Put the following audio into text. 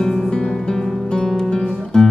(no speech)